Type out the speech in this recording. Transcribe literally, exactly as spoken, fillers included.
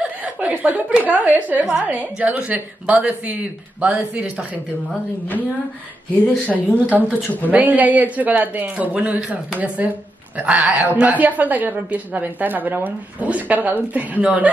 Porque está complicado eso, ¿eh? Vale. Ya lo sé, va a decir, va a decir esta gente, madre mía, qué desayuno, tanto chocolate. Venga ahí el chocolate. Pues bueno, hija, ¿qué voy a hacer? Ah, ah, No hacía falta que rompiese la ventana, pero bueno, te has cargado entero. No, no.